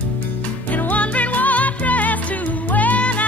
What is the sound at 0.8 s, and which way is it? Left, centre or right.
Music, left.